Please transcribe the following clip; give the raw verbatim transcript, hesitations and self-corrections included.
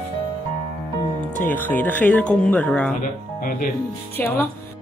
嗯，这个黑的黑的公的，是不是？好的，啊对。行了。